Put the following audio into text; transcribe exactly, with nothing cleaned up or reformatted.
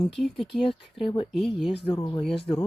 Такі, як треба, і є здорова. Я здорова.